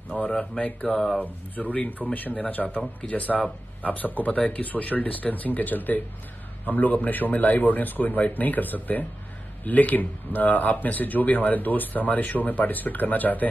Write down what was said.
और मैं एक ज़रूरी इन्फॉर्मेशन देना चाहता हूं कि जैसा आप सबको पता है कि सोशल डिस्टेंसिंग के चलते हम लोग अपने शो में लाइव ऑडियंस को इनवाइट नहीं कर सकते हैं, लेकिन आप में से जो भी हमारे दोस्त हमारे शो में पार्टिसिपेट करना चाहते हैं।